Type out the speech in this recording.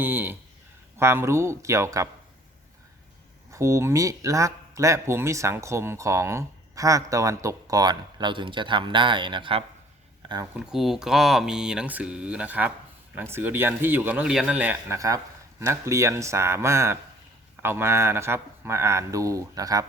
มี ความรู้เกี่ยวกับ ภูมิลักษณ์และภูมิสังคมของภาคตะวันตกก่อน เราถึงจะทำได้นะครับ คุณครูก็มีหนังสือนะครับ หนังสือเรียนที่อยู่กับนักเรียนนั่นแหละนะครับ นักเรียนสามารถ เอามานะครับมาอ่านดูนะครับ